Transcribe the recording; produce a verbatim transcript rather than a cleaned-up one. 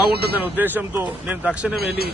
బాగుంటుందనే ఉద్దేశంతో నేను తక్షణం వెళ్ళి.